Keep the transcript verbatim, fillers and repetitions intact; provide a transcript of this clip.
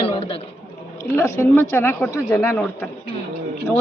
ನೋಡಿದಾಗ? ಇಲ್ಲ, ಸಿನಿಮಾ ಚೆನ್ನಾಗಿ ಕೊಟ್ಟರೆ ಜನ ನೋಡ್ತಾರೆ.